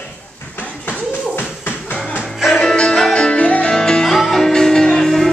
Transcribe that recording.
Thank you, Jesus.